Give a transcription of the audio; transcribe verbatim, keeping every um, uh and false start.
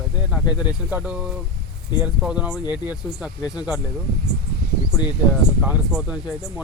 అయితే నాకైతే ration card TRS ప్రభుత్వం ఎయిట్ ఇయర్స్ నుంచి నాకు రేషన్ కార్డు లేదు. ఇప్పుడు ఈ కాంగ్రెస్ ప్రభుత్వం నుంచి అయితే. మొన్న.